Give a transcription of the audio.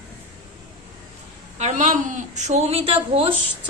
আর মা সৌমিতা ঘোষ।